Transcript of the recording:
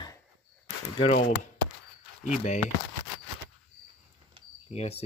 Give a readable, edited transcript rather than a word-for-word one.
Good old eBay. You guys see?